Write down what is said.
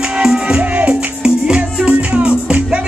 Hey, yes, here we go. Let